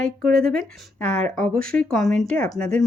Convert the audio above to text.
Like করে দেবেন, আর অবশ্যই কমেন্টে আপনাদের।